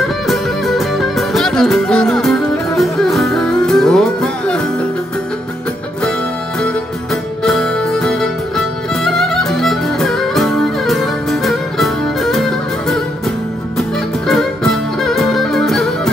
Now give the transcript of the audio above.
Όπα.